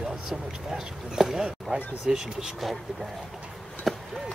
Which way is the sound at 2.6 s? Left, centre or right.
Centre.